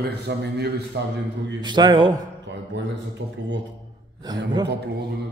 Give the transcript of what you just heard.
Zamenili, stavljen drugi. Šta je ovo? To je bojler za toplu vodu. Imamo toplu vodu.